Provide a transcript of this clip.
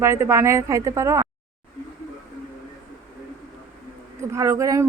বাড়িতে বানিয়ে খাইতে পারো। তো ভালো করে আমি।